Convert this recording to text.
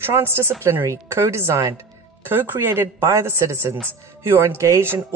Transdisciplinary, co-designed, co-created by the citizens who are engaged in